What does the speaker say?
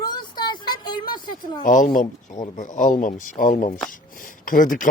Brawl Stars'tan elmas satın almış. Almamış. Oğlum, almamış, almamış. Kredi.